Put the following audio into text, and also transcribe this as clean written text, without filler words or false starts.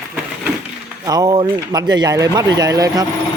เอามัดใหญ่ๆเลยมัดใหญ่ๆเลยครับ